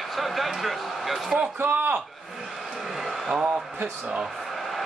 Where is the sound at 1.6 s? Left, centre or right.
Right.